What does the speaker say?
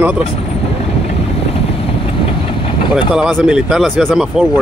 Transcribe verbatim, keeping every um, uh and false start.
Nosotros. Por ahí está la base militar, la ciudad se llama Fort Worth.